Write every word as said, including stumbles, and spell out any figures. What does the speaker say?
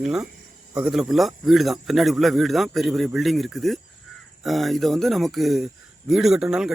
பக்கத்தில் ஃபுல்லாக வீடு தான், பின்னாடி ஃபுல்லாக வீடு தான், பெரிய பெரிய பில்டிங் இருக்குது. இதை வந்து நமக்கு வீடு கட்டினாலும்.